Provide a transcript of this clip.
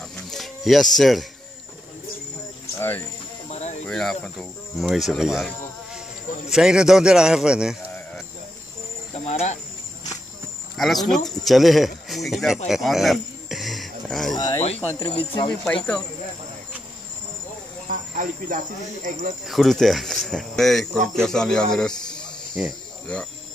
Yes, sir. Hi. Goedenavond ook. Mooi zo, ja. Fijne donderdagavond, hè. Tamara. Alles goed? Chale. Ik dacht 100. Ai, contributie mi pai toch. Groeten. Hey, groetjes aan Jan Rus. Ja. Ja.